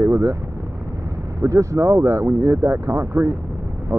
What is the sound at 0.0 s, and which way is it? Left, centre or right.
Vehicle, right.